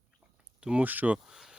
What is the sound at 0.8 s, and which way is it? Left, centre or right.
Speech, right.